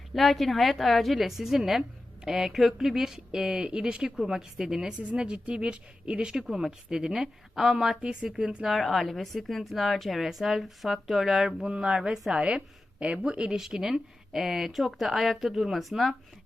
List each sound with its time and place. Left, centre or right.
0.1 s a woman's voice: centre
8.6 s a woman's voice: centre